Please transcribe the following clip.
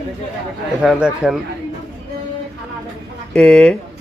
এখানে দেখেন এ।